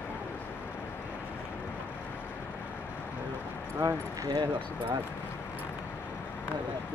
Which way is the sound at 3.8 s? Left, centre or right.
Right.